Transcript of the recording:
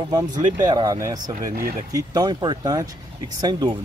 Vamos liberar, né, essa avenida aqui tão importante e que, sem dúvida,